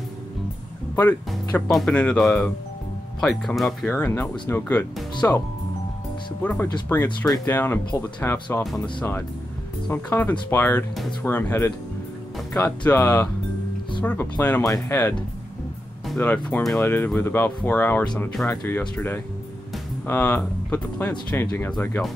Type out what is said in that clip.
But it kept bumping into the pipe coming up here, and that was no good. So I said, what if I just bring it straight down and pull the taps off on the side? So I'm kind of inspired. That's where I'm headed. I've got sort of a plan in my head that I formulated with about 4 hours on a tractor yesterday. But the plan's changing as I go.